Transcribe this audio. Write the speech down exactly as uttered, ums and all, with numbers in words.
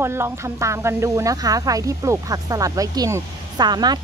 คนลองทำตามกันดูนะคะ ใครที่ปลูกผักสลัดไว้กิน สามารถ